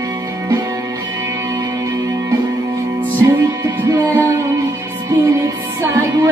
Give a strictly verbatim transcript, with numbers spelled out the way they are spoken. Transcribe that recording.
Take the plan, spin it sideways.